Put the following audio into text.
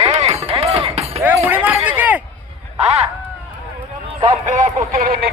ए, उडी मारून दे की. संपलेल्या कुस्तीमध्ये.